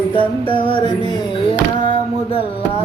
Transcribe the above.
தந்த வரமே முதல்.